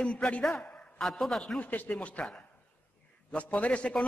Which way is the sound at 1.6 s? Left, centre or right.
Left.